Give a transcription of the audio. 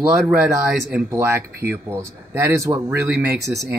Blood red eyes and black pupils. That is what really makes this